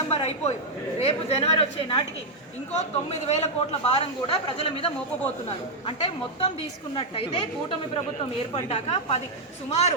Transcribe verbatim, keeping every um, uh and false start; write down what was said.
December అయిపోయి రేపు జనవరి వచ్చే నాటికి ఇంకో తొమ్మిది వేల కోట్ల భారం కూడా ప్రజల మీద మోపబోతున్నారు. అంటే మొత్తం తీసుకున్నట్టయితే కూటమి ప్రభుత్వం ఏర్పడ్డాక పది సుమారు.